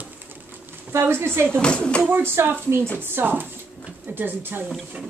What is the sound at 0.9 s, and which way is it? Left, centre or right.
Speech, right.